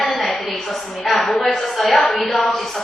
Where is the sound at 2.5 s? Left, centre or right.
Centre.